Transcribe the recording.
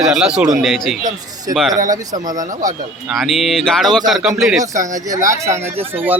हजारला सोडून द्यायची. एकदम शेतकऱ्याला बी समाधान वाटेल. आणि गाड वखर कंप्लीट आहे. सांगायचे, लाख सांगायचे, 1.25.